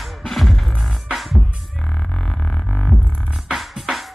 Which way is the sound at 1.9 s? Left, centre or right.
Centre.